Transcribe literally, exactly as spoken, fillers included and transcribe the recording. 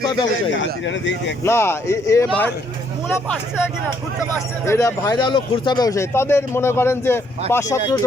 ব্যবসায়ী না, এ- এ ভাই মূলা পাঁচ টাকা কিনা, খুচরা পাঁচ টাকা। এরা ভাইরা হলো খুচরা ব্যবসায়ী। তাদের মনে করেন যে পাঁচ সাতশো।